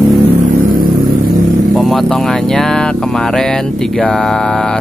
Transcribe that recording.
Pemotongannya kemarin 3